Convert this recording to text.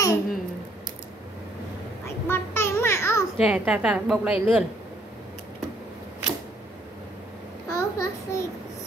បាត់តែម៉ាក់អូ ចេះតែបុកឡៃលឿន អូផ្លាស្ទិក។